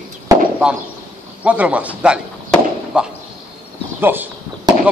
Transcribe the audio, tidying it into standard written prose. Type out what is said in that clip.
Vamos. 4 más, dale. Va. 2.